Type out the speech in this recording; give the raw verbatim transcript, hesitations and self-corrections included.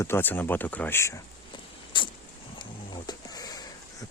Ситуація набагато краща. От.